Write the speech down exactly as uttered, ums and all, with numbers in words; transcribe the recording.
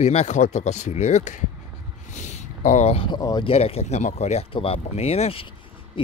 Meghaltak a szülők, a, a gyerekek nem akarják tovább a ménest.